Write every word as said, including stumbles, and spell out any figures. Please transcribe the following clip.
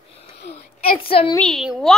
It's a me.